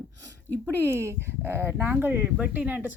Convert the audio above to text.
இப்படி நாங்கள் வெட்டினு.